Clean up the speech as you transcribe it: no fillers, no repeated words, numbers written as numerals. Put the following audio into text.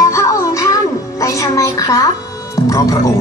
พระองค์ท่านไปทำไมครับ เพราะพระองค์